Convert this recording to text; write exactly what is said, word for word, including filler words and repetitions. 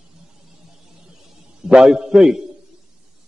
By faith.